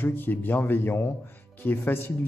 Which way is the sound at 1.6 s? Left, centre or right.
Left.